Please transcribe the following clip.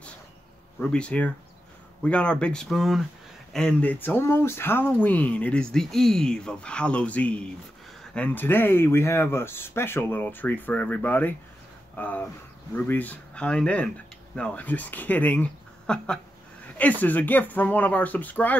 Ruby's here. We got our big spoon, and it's almost Halloween. It is the eve of Hallow's Eve. And today we have a special little treat for everybody. Ruby's hind end. No, I'm just kidding. This is a gift from one of our subscribers.